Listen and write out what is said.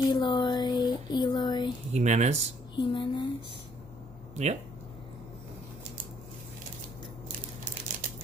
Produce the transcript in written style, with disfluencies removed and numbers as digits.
Eloy Jimenez. Jimenez. Yep.